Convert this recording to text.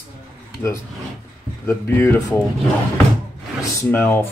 The beautiful smell.